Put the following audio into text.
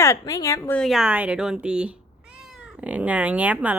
ดไม่แงบมือยายเดี๋ยวโดนตี น่ะแงบมา